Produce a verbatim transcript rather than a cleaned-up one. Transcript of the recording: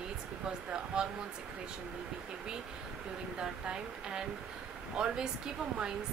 Because the hormone secretion will be heavy during that time. And always keep a mind.